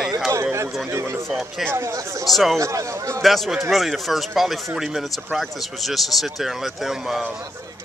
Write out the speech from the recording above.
How well we're going to do in the fall camp. So that's what's really the first probably 40 minutes of practice was just to sit there and let them.